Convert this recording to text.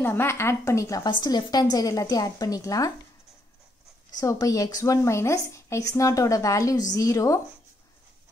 நம்ம ஆட் பண்ணிக்கலாம். First left hand side எல்லாத்தையும் ஆட் பண்ணிக்கலாம். ஸோ இப்போ x1 minus X நாட்டோட வேல்யூ 0.